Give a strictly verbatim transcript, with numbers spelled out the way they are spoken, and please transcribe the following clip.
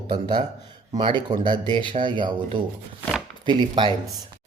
ಒಪ್ಪಂದ ಮಾಡಿಕೊಂಡ ದೇಶ ಯಾವುದು? ಫಿಲಿಪೈನ್ಸ್.